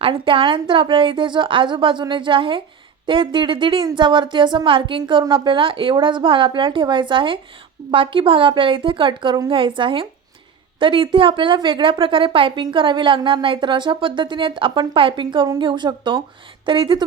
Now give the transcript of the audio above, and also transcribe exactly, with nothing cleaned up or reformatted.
आणि त्यानंतर आपल्याला इथे जो आजूबाजूने जे आहे ते दीड दीड इंचावरती असं मार्किंग करून आपल्याला एवढाच भाग आपल्याला ठेवायचा आहे, बाकी भाग आपल्याला इथे कट करून घ्यायचा आहे. तर इथे आपल्याला वेगळ्या प्रकारे पायपिंग करावी लागणार नाही, तर अशा पद्धतीने आपण पायपिंग करून घेऊ शकतो. तर इथे.